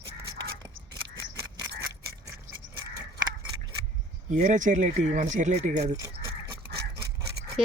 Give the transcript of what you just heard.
ఏరే చీరలేటి, మన చీరలేటి కాదు.